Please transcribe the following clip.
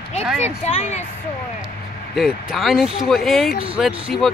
It's a dinosaur. The dinosaur eggs? Let's see what